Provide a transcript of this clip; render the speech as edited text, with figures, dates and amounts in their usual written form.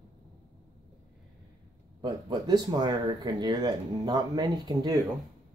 But what this monitor can do that not many can do